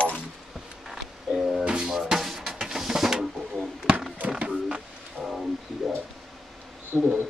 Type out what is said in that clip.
And my wonderful aunt, Hartford, she got sick.